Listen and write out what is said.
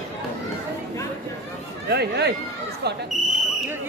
इसको हटा।